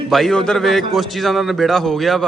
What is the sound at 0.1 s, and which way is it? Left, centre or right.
A man's voice, centre.